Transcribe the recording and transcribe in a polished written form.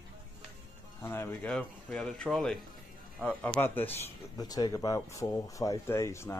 And there we go, we had a trolley. I've had this, the TIG, about 4 or 5 days now.